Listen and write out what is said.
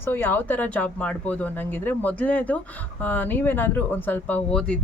So ಯಾವ ಥರ job ಮಾಡ್ಬೋದು ಅನ್ನಂಗಿದ್ರೆ, ಮೊದಲನೇದು ನೀವೇನಾದರೂ ಒಂದು ಸ್ವಲ್ಪ ಓದಿದ್ರೆ.